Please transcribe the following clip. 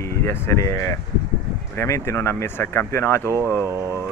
Essere praticamente non ammessa al campionato.